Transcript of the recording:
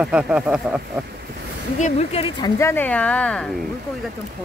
이게 물결이 잔잔해야 물고기가 좀.